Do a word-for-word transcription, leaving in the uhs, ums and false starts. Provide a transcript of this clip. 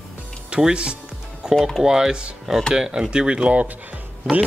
Twist clockwise, okay, until it locks. This